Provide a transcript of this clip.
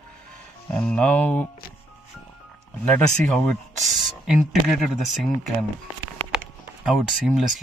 And now let us see how it's integrated with the sink and how it seamlessly